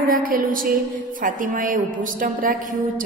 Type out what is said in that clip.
રાખેલું છે. ફાતિમાએ ઊભું સ્ટમ્પ રાખ્યું.